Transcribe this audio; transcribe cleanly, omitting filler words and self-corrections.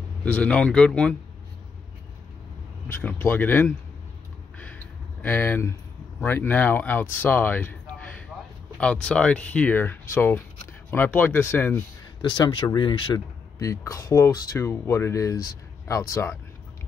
This is a known good one. I'm just going to plug it in. And right now outside here, so when I plug this in, this temperature reading should be close to what it is outside.